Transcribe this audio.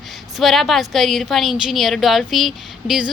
Swara Bhaskar, Irfan engineer, Dolphy.